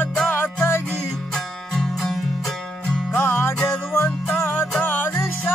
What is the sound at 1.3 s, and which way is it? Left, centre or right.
Music, centre.